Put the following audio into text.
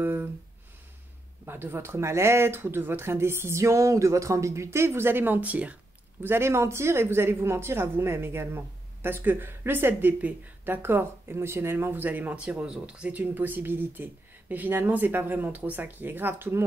de votre mal-être ou de votre indécision ou de votre ambiguïté, vous allez mentir. Vous allez mentir et vous allez vous mentir à vous-même également. Parce que le 7 d'épée, d'accord, émotionnellement, vous allez mentir aux autres, c'est une possibilité. Mais finalement, c'est pas vraiment trop ça qui est grave. Tout le monde